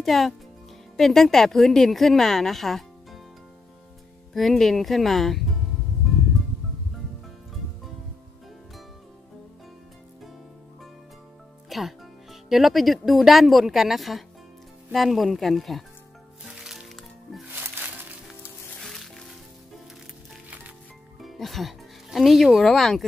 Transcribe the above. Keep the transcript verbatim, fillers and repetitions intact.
จะ เป็นตั้งแต่พื้นดินขึ้นมานะคะ พื้นดินขึ้นมา ค่ะเดี๋ยวเราไปดูด้านบนกันนะคะ ด้านบนกันค่ะ นะคะอันนี้อยู่ระหว่าง